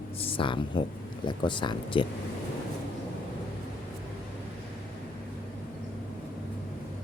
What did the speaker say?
36 และก็ 37